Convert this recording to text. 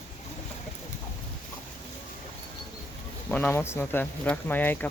Bo na mocno te brahma jajka.